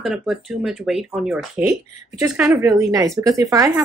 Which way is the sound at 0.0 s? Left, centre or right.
Centre.